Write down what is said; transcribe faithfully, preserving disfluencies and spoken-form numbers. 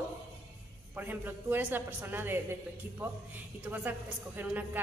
Por ejemplo, tú eres la persona de, de tu equipo y tú vas a escoger una carta.